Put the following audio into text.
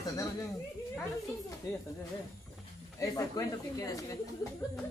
Extenderlo bien. Sí, extender bien. Este cuento que queda así, ¿ve?